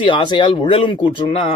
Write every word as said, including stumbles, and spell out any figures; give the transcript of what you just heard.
ஆசையால் உழலும் கூற்றும்னா.